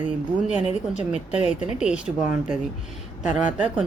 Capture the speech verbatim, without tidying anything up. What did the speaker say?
బూందీ అనేది కొంచెం మెత్తగా అయితేనే టేస్ట్ బాగుంటుంది. తర్వాత కొంచెం.